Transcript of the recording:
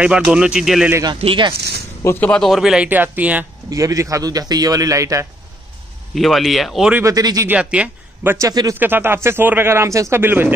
कई बार दोनों चीजें ले लेगा, ठीक है। उसके बाद और भी लाइटें आती हैं, ये भी दिखा दूं, जैसे ये वाली लाइट है, ये वाली है, और भी बतेरी चीजें आती हैं। बच्चा फिर उसके साथ आपसे 100 रुपए का आराम से उसका बिल बन जाएगा।